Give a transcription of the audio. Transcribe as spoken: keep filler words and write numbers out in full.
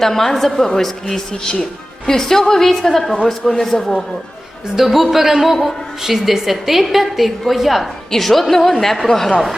Отаман Запорозької Січі і всього війська Запорозького низового. Здобув перемогу в шістдесяти п'яти боях і жодного не програв.